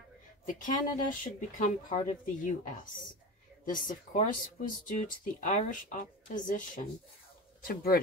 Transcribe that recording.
that Canada should become part of the U.S. This, of course, was due to the Irish opposition to British.